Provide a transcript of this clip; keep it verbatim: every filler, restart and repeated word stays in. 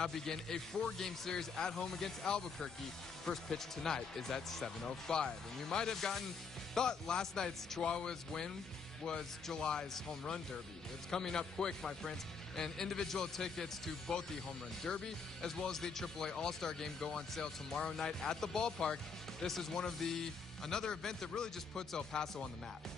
Begin a four-game series at home against Albuquerque. First pitch tonight is at seven oh five. And you might have gotten thought last night's Chihuahuas win was July's Home Run Derby. It's coming up quick, my friends, and individual tickets to both the Home Run Derby as well as the triple A All-Star Game go on sale tomorrow night at the ballpark. This is one of the another event that really just puts El Paso on the map.